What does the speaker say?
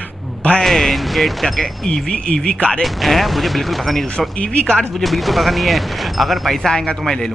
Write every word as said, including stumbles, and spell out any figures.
भाई इनके टके ईवी ईवी कारें हैं, मुझे बिल्कुल पसंद नहीं दोस्तों। ईवी कार्स मुझे बिल्कुल पसंद नहीं है। अगर पैसा आएगा तो मैं ले लूँ।